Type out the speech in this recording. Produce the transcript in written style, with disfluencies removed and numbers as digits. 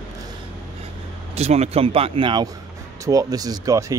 Just want to come back now to what this has got here.